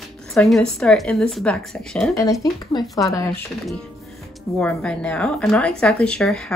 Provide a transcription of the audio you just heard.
So I'm gonna start in this back section, and I think my flat iron should be warm by now. I'm not exactly sure how.